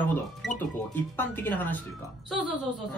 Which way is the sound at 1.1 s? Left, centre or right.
Centre.